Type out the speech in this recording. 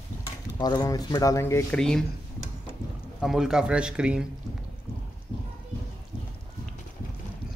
और अब हम इसमें डालेंगे क्रीम, अमूल का फ्रेश क्रीम।